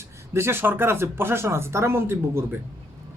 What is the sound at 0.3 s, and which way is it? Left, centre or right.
Speech, right.